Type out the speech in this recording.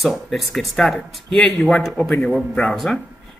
So let's get started. Here you want to open your web browser.